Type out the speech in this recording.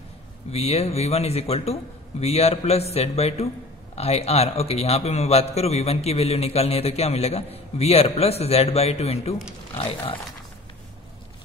V1 is equal to VR plus Z by 2 IR। Okay, यहाँ पे मैं बात करूँ V1 की वैल्यू निकालनी है तो क्या मिलेगा, VR plus Z by 2 into IR।